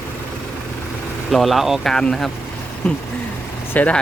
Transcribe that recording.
หล่อลาออการนะครับ ใช้ได้